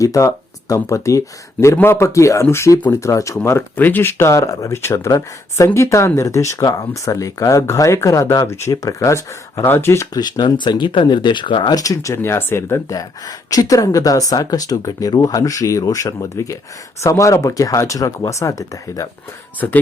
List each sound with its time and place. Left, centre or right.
0.0 s speech: left
6.6 s speech: left
9.6 s speech: left
10.2 s speech: left
11.8 s speech: left
12.9 s speech: left
19.5 s speech: left